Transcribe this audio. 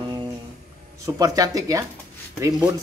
Super cantik ya, rimbun.